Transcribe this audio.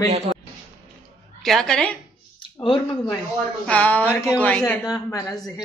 क्या करें? और मंगवाएं। हाँ, और ताकि और मंगवाएंगे। ज्यादा हमारा जहन।